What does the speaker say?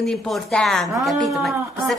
Importante, capito? Ma